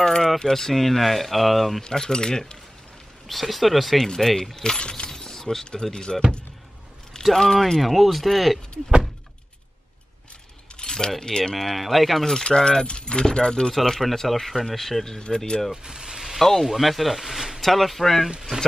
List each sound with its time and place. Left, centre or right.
0.0 s keys jangling: centre
0.5 s speech: centre
1.9 s speech: centre
3.3 s speech: centre
4.7 s speech: left
5.1 s speech: centre
7.3 s speech: centre
10.8 s speech: centre
11.5 s speech: centre
12.4 s speech: centre
13.7 s speech: centre
15.1 s speech: centre
15.7 s vehicle: centre
16.3 s speech: centre